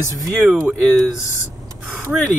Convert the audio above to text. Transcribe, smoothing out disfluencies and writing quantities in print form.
This view is pretty